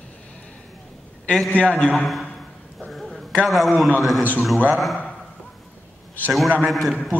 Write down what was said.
Este año, cada uno desde su lugar, seguramente puso